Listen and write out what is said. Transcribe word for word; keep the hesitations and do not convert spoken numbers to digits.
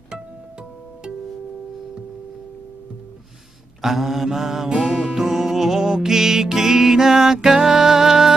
雨音を聞きなが